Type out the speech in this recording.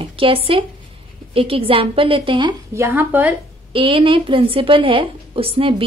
कैसे? एक एग्जाम्पल लेते हैं। यहाँ पर ए ने प्रिंसिपल है, उसने बी।